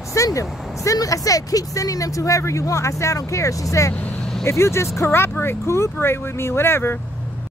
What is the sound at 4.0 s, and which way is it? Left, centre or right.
Vehicle, centre.